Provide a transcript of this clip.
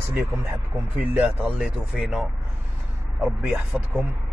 ليكم، نحبكم في الله، تغليتوا فينا، ربي يحفظكم.